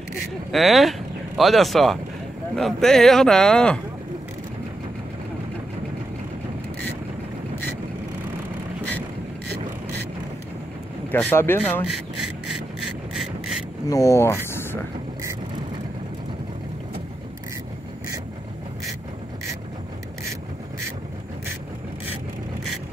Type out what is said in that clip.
É? Olha só. Não tem erro, não. Não quer saber, não, hein? Nossa.